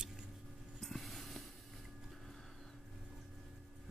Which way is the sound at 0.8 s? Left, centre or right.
Centre.